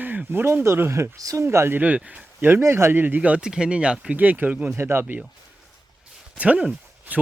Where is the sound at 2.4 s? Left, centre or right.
Right; by 4.1 s centre.